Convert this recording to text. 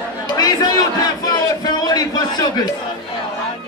These are you there forward from only for struggles.